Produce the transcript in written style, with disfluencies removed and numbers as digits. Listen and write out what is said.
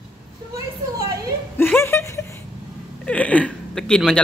สวยสวย แต่กลิ่นมันจะ